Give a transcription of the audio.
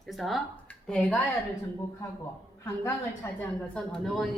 그래서 대가야를 정복하고 한강을 차지한 것은 어느 왕이?